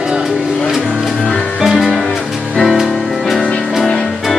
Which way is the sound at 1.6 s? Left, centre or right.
Centre.